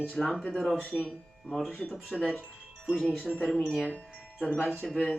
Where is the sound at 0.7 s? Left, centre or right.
Left.